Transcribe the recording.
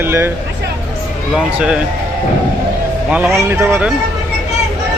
লঞ্চে মালামাল নিতে পারেন।